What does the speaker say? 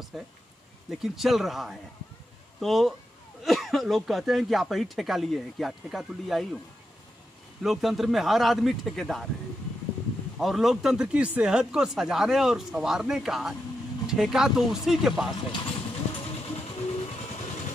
है, लेकिन चल रहा है। तो लोग कहते हैं कि आप ही ठेका लिए हैं क्या? ठेका तो लिया ही हूँ। लोकतंत्र में हर आदमी ठेकेदार है और लोकतंत्र की सेहत को सजाने और संवारने का ठेका तो उसी के पास है।